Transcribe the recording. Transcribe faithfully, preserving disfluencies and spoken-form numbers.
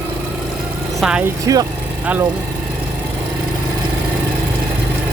สายเชือกอาหลง